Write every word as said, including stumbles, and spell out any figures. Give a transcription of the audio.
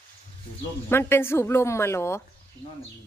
สูบลมเนี่ย มันเป็นสูบลมมาเหรอ ที่นอนอย่างนี้